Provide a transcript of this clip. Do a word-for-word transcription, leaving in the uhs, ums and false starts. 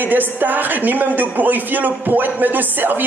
Des stars, ni même de glorifier le poète, mais de servir.